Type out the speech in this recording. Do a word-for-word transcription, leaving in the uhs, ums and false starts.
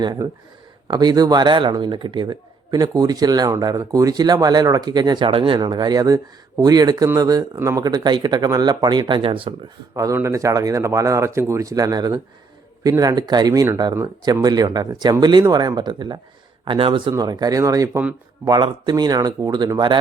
മീനായിരുന്നു. അപ്പോൾ ഇത് വരാലാണ് പിന്നെ കിട്ടിയത്. പിന്നെ കൂരിച്ചിലെല്ലാം ഉണ്ടായിരുന്നു. കൂരിച്ചില്ല വലയിൽ ഉടക്കി കഴിഞ്ഞാൽ ചടങ്ങ് തന്നെയാണ്. കാര്യം അത് ഊരിയെടുക്കുന്നത് നമുക്കിട്ട് കൈക്കിട്ടൊക്കെ നല്ല പണി കിട്ടാൻ ചാൻസ് ഉണ്ട്. അതുകൊണ്ട് തന്നെ ചടങ്ങ്. ഇതുണ്ട്, വല നിറച്ചും കൂരിച്ചില്ലാനായിരുന്നു. പിന്നെ രണ്ട് കരിമീനുണ്ടായിരുന്നു, ചെമ്പല്ലി ഉണ്ടായിരുന്നു. ചെമ്പല്ലി എന്ന് പറയാൻ പറ്റത്തില്ല, അനാബസ് എന്ന് പറയും. കാര്യം എന്ന് പറഞ്ഞാൽ ഇപ്പം വളർത്തു മീനാണ് കൂടുതലും. വരാ.